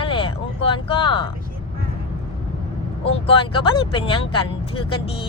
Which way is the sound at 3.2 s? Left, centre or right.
Centre.